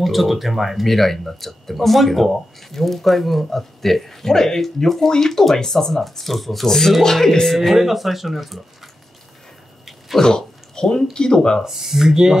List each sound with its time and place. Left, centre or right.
0.0 s speech: centre
7.5 s speech: centre
10.2 s speech: left
11.6 s speech: centre